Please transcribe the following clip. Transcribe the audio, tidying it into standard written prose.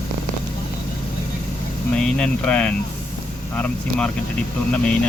Main entrance, RMC market ടിപ്റ്റൂറിന്റെ main.